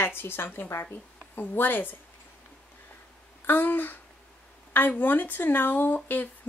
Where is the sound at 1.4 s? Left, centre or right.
Left.